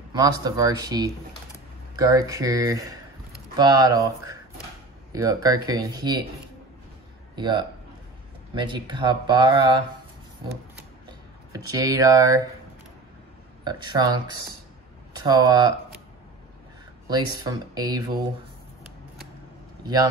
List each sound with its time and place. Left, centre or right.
0.1 s speech: centre
7.3 s speech: centre
11.1 s speech: centre
13.7 s speech: centre
17.1 s speech: centre